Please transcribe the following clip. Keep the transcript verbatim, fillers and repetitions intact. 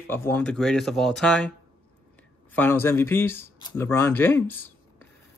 Of one of the greatest of all time, Finals M V Ps, LeBron James.